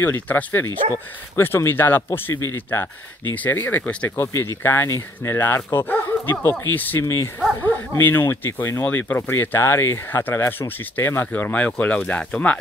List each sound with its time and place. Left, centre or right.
0.0 s speech: left
3.4 s speech: left
4.3 s speech: left
7.0 s speech: left
7.6 s speech: left